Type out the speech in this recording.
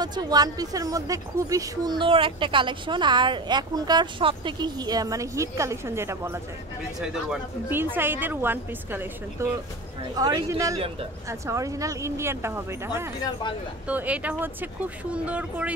হচ্ছে ওয়ান পিসের মধ্যে খুবই সুন্দর একটা কালেকশন, আর এখনকার সব থেকে মানে হিট কালেকশন যেটা বলা যায়, বিন সাইদের ওয়ান বিন সাইদের one piece collection. তো অরিজিনাল, আচ্ছা অরিজিনাল ইন্ডিয়ানটা হবে এটা, হ্যাঁ। তো এটা হচ্ছে খুব সুন্দর করে।